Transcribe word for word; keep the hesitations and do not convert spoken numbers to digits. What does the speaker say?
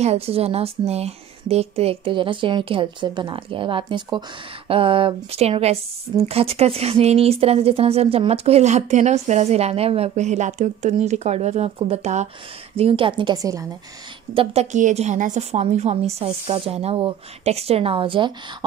Help से जो है ना उसने देखते देखते जो है ना स्ट्रेनर की हेल्प से बना लिया। अब आपने इसको स्ट्रेनर को खच खच खच नहीं, इस तरह से जिस तरह से हम चम्मच को हिलाते हैं ना उस तरह से हिलाना है। मैं आपको हिलाते वक्त तो नहीं रिकॉर्ड हुआ तो मैं आपको बता रही हूँ कि आपने कैसे हिलाना है। तब तक ये जो है ना ऐसा फॉर्मी फॉर्मी सा इसका जो है ना वो टेक्सचर ना हो जाए।